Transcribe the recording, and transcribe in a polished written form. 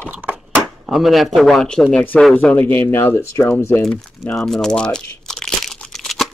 I'm going to have to watch the next Arizona game now that Strome's in. Now I'm going to watch.